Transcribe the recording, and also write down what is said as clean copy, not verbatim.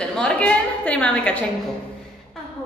Morgen, tady máme Kačenku. Ahoj.